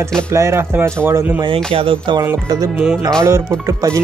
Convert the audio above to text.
Player of the match award வந்து மயங்க் யாதவுக்கு தான் வழங்கப்பட்டது. 4 ஓவர் போட்டு.